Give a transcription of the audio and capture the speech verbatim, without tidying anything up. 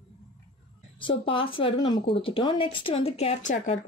So பாஸ்வேர்டும் நம்ம கொடுத்துட்டோம். Next வந்து கேப்சா கார்டு.